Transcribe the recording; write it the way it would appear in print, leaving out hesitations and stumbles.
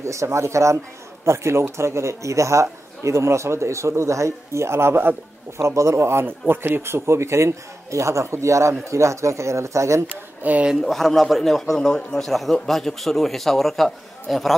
Isticmaali karaan dharkii loogu talagalay ciidaha, iyadoo munaasabadda ay soo dhowdahay, iyo alaabo aad u fara badan oo aan war kaliya kusoo koobi karin ayaa halkan ku diyaara. Milkiilaha dukaanka ayaa nala taagan. Waxaan rabnaa bar inay wax badan noo sharaxdo. Bahja, kusoo dhawo Xiisaha Wararka. Farxad.